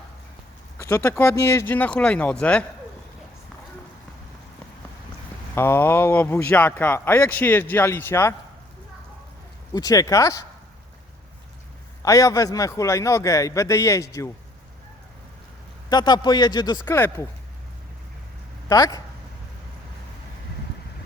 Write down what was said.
Kto tak ładnie jeździ na hulajnodze? O, łobuziaka. A jak się jeździ, Alicia? Uciekasz? A ja wezmę hulajnogę i będę jeździł. Tata pojedzie do sklepu. Tak?